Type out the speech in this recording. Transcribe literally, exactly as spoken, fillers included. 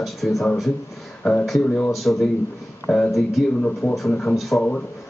Statutory Authority. Uh, clearly also the, uh, the Gearan report when it comes forward.